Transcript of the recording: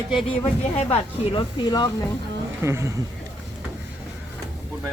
ใจดีเมื่อกี้ให้บัตรขี่รถฟรีรอบนึง